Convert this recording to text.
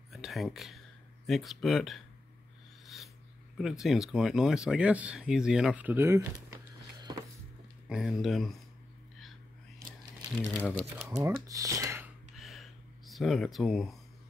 a tank expert, but it seems quite nice, I guess. Easy enough to do. And here are the parts. So it's all